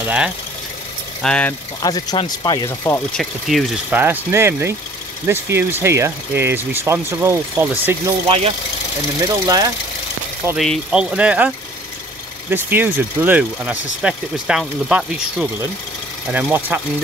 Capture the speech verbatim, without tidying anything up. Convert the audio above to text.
There. Um, but as it transpires, I thought we'd check the fuses first. Namely, this fuse here is responsible for the signal wire in the middle there for the alternator. This fuse had blew, and I suspect it was down to the battery struggling. And then what's happened